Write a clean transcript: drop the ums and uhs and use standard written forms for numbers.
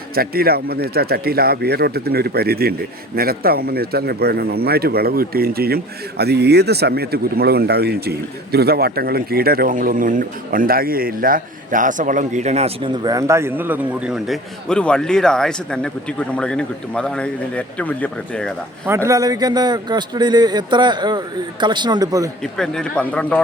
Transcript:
ചട്ടിയിലാകുമ്പോൾ വെച്ചാൽ ചട്ടിയിൽ ആ വേരോട്ടത്തിനൊരു പരിധിയുണ്ട്. നിലത്താകുമ്പോൾ വെച്ചാൽ പിന്നെ നന്നായിട്ട് വിളവ് കിട്ടുകയും ചെയ്യും. അത് ഏത് സമയത്ത് കുരുമുളക് ഉണ്ടാവുകയും ചെയ്യും. ദ്രുതവാട്ടങ്ങളും കീടരോഗങ്ങളൊന്നും ഉണ്ടാകുകയില്ല. രാസവളം കീടനാശിനിയൊന്നും വേണ്ട എന്നുള്ളതും കൂടിയുണ്ട്. ഒരു വള്ളിയുടെ ആയുസ് തന്നെ കുറ്റി കുരുമുളകിന് കിട്ടും. അതാണ് ഇതിന്റെ ഏറ്റവും വലിയ പ്രത്യേകത. മാട്ടിൽ അലവിക്കന്റെ കസ്റ്റഡിയിൽ എത്ര കളക്ഷൻ ഉണ്ട് ഇപ്പോൾ? ഇപ്പം എന്റെ കയ്യിൽ 12ഓളം.